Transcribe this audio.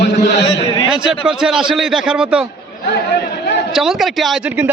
Handshake করছেন, আসলেই দেখার মতো চমৎকার একটি আয়োজন কিন্তু।